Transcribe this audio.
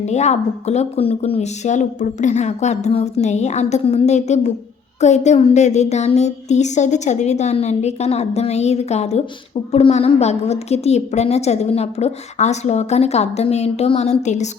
ఆ బుక్లో కొన్ని కొన్ని విషయాలు ఇప్పుడిప్పుడే నాకు అర్థమవుతున్నాయి. అంతకుముందు అయితే బుక్ అయితే ఉండేది, దాన్ని తీసి అయితే చదివేదాన్ని అండి, కానీ అర్థమయ్యేది కాదు. ఇప్పుడు మనం భగవద్గీత ఎప్పుడైనా చదివినప్పుడు ఆ శ్లోకానికి అర్థం ఏంటో మనం తెలుసు.